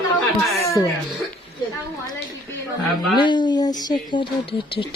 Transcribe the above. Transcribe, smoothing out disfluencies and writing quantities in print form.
สวย ฮาเลลูยา